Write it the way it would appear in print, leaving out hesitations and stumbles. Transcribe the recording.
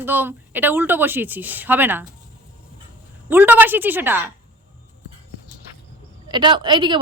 একদম এটা উল্টো বসিয়েছিস, হবে না, উল্টো বসিয়েছিস ওটা, এটা এইদিকে।